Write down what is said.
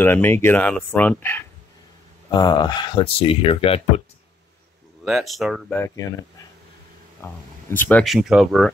That I may get on the front. Let's see here. Got to put that starter back in it. Inspection cover.